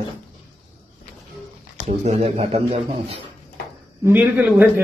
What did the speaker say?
14,000 घाटा में जाब हम। मिल गेल उहे।